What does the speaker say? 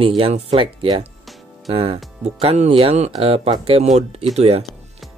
Yang flag ya. Nah, bukan yang pakai mode itu ya.